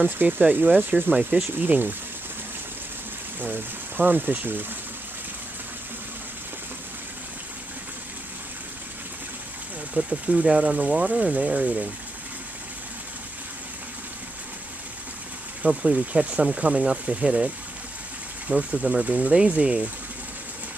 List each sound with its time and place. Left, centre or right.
0.0 s speech: right
3.3 s speech: right
9.9 s speech: right
15.6 s speech: right
18.5 s speech: right